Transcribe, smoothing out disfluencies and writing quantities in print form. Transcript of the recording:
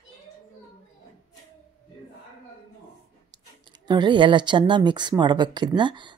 ನೋಡಿರಿ, ಎಲ್ಲ ಚೆನ್ನಾಗಿ ಮಿಕ್ಸ್ ಮಾಡ್ಬೇಕು ಇದನ್ನ.